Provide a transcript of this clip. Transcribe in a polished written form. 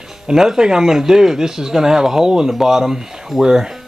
Another thing I'm going to do, this is going to have a hole in the bottom where